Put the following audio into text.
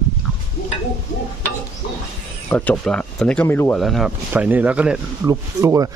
ก็จบแล้วตอนนี้ก็ไม่รั่วแล้วนะครับ ใส่นี่แล้วก็เนี่ยลูก